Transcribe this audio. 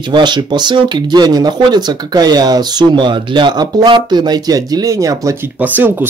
Ваши посылки, где они находятся, какая сумма для оплаты, найти отделение, оплатить посылку,